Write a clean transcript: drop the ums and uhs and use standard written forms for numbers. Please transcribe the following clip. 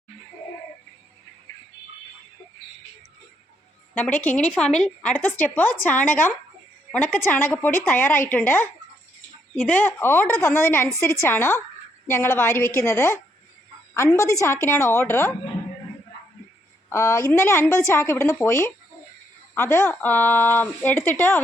നമ്മുടെ കിങ്ങിണി ഫാമിൽ അടുത്ത സ്റ്റെപ്പ് ചാണകം, ഉണക്ക ചാണകപ്പൊടി തയ്യാറായിട്ടുണ്ട്. ഇത് ഓർഡർ തന്നതിനനുസരിച്ചാണ് ഞങ്ങൾ വാരി വയ്ക്കുന്നത്. 50 ചാക്കിനാണ് ഓർഡർ. ഇന്നലെ 50 ചാക്ക് ഇവിടുന്ന് പോയി. അത് എടുത്തിട്ട്.